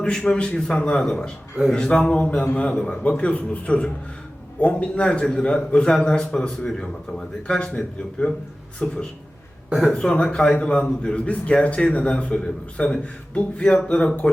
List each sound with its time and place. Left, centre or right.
0.0 s a man's voice: centre